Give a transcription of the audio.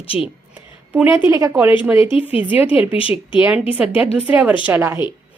पुण्यातील एका कॉलेजमध्ये ती फिजिओथेरपी शिकते आणि ती सध्या दुसऱ्या वर्षाला आहे.